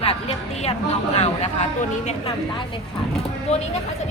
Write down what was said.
แบบเรียบๆเงาๆนะคะ ตัวนี้แนะนำได้เลยค่ะ ตัวนี้นะคะจะ